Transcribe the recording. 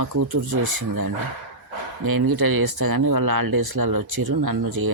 మా కూతురు చేసిందండి. నేను గిట్ట చేస్తా కానీ వాళ్ళు హాలిడేస్లలో వచ్చిర్రు, నన్ను.